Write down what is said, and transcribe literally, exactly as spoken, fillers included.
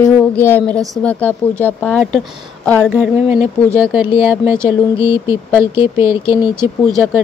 हो गया है मेरा सुबह का पूजा पाठ और घर में मैंने पूजा कर लिया। अब मैं चलूँगी पीपल के पेड़ के नीचे पूजा कर।